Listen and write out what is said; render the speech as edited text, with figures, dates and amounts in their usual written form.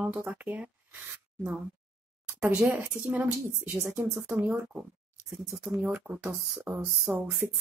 Ono to tak je. No. Takže chci tím jenom říct, že zatímco v tom New Yorku to jsou sice